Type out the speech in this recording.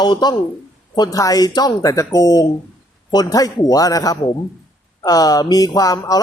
ต้องคนไทยจ้องแต่จะโกง คนไทยกัวนะครับผม มีความเอา